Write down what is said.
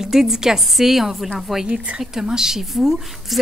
Dédicacer, on va vous l'envoyer directement chez vous. Vous